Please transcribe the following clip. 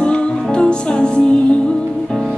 Tão sozinho.